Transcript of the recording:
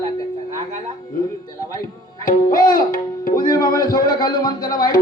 त्याचा राग आला म्हणून त्याला वाईट काय? हो, उंदीर मामाने सोवळं खाल्लं म्हणून त्याला वाईट.